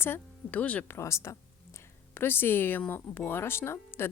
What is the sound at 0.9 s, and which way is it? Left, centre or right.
Speech, left.